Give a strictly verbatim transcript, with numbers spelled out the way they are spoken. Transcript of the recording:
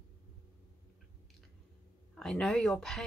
I know your pain.